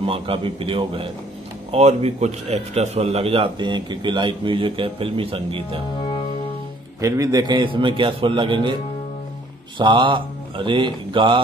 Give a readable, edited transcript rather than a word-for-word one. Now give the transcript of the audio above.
माँ का भी प्रयोग है और भी कुछ एक्स्ट्रा स्वर लग जाते हैं क्योंकि लाइट म्यूजिक है, फिल्मी संगीत है। फिर भी देखें इसमें क्या स्वर लगेंगे। सा रे गा।